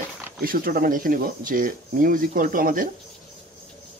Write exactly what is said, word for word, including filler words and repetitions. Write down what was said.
এই সূত্রটা আমরা লিখে নিব যে mu is equal to আমাদের।